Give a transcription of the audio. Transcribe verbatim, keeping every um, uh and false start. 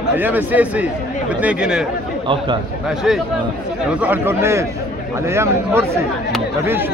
أيام السيسي ب اتنين جنيه. Okay. ماشي. لما تروح الكورنيش على أيام المرسي مفيش.